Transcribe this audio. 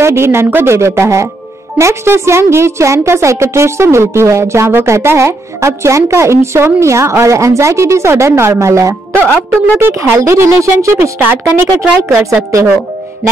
Daddy none को दे देता है। नेक्स्ट डे सियांगी चैन का साइकियाट्रिस्ट से मिलती है, जहां वो कहता है अब चैन का इंसोम्निया और anxiety disorder normal है, तो अब तुम लोग एक healthy relationship start करने का ट्राई कर सकते हो।